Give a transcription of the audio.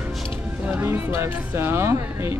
Couple of these left still.